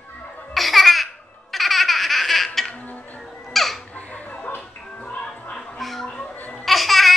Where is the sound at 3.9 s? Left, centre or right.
Left.